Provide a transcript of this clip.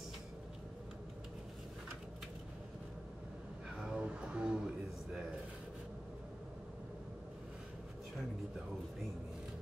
How cool is that? I'm trying to get the whole thing in.